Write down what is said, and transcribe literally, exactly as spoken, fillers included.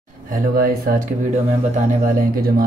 Hello guys, आज के video में हम बताने वाले हैं कि जो।